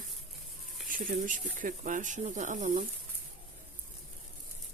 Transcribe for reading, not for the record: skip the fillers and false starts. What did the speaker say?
Çürümüş bir kök var. Şunu da alalım.